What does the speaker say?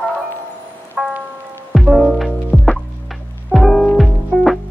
(no speech)